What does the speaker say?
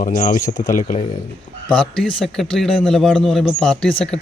പറഞ്ഞ ആവശ്യത്തെ തള്ളിക്കളയുകയായിരുന്നു. പാർട്ടി സെക്രട്ടറിയുടെ നിലപാടെന്ന് പറയുമ്പോൾ പാർട്ടി സെക്രട്ടറി.